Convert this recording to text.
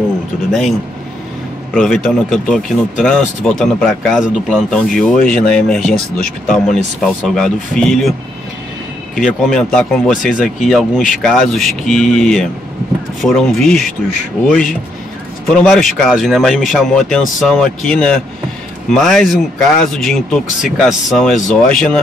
Tudo bem? Aproveitando que eu tô aqui no trânsito, voltando para casa do plantão de hoje, na emergência do Hospital Municipal Salgado Filho, queria comentar com vocês aqui alguns casos que foram vistos hoje. Foram vários casos, né? Mas me chamou a atenção aqui, né? Mais um caso de intoxicação exógena.